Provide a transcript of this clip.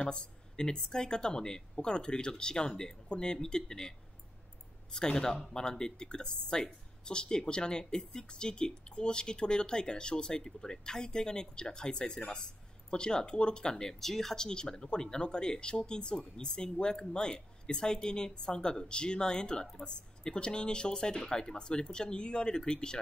ます。でね、使い方もね、他の取引所と違うんで、これね、見てってね、使い方学んでいってください。そして、こちらね、FXGT 公式トレード大会の詳細ということで、大会がね、こちら開催されます。こちら、登録期間で18日まで残り7日で、賞金総額2500万円。で、最低ね、参加額10万円となってます。で、こちらにね、詳細とか書いてます。で、こちらの URL クリックしたら、